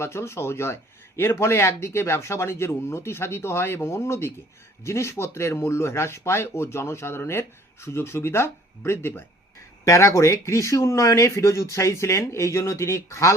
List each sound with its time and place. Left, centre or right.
0.0 s speech: left
9.8 s speech: left